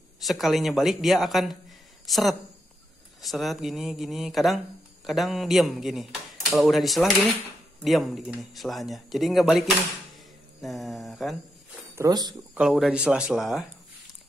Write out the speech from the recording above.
Sekalinya balik dia akan seret. Seret gini, gini. Kadang diam gini. Kalau udah diselah gini, diam di gini selahannya. Jadi nggak balik gini. Nah kan. Terus kalau udah disela-sela,